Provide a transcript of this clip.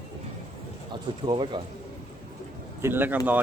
เอาชัวร์ๆไว้ก่อน กินแล้วก็นอน